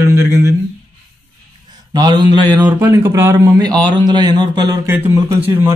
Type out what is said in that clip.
జరిగింది. 480 రూపాయలు ఇంకా ప్రారంభమై 680 రూపాయల వరకు అయితే ములకలచెరువు.